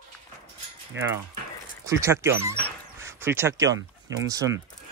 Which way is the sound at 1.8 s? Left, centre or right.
Centre.